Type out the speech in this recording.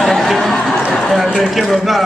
Thank you.